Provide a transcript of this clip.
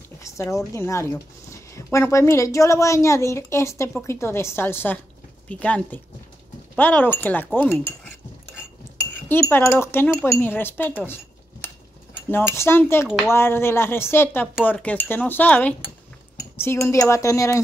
Extraordinario. Bueno, pues mire, yo le voy a añadir este poquito de salsa picante para los que la comen. Y para los que no, pues mis respetos. No obstante, guarde la receta porque usted no sabe si un día va a tener en